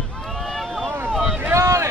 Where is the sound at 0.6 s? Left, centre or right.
Centre.